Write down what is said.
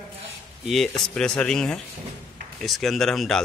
ये suppressor ring है, इसके अंदर हम डाल।